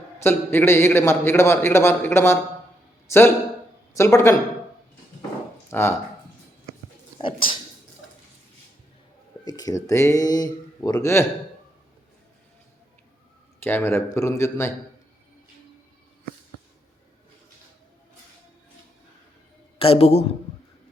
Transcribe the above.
चल इकडे, इकडे मार, इकडे मार, इकडे मार, इकडे मार. चल चल पटकन. हां, खेळते वर्ग. कॅमेरा फिरून देत नाही. काय बघू?